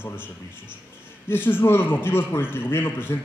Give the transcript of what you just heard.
Mejores servicios. Y ese es uno de los motivos por el que el gobierno presenta.